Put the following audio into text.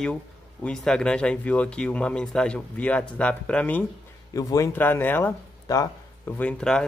O Instagram já enviou aqui uma mensagem via WhatsApp pra mim. Eu vou entrar nela, tá? Eu vou entrar.